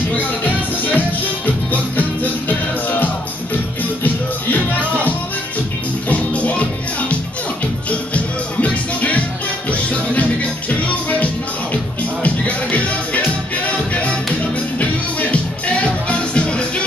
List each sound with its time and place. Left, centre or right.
0.1 s music: left
6.0 s music: left
11.7 s music: left
14.8 s music: left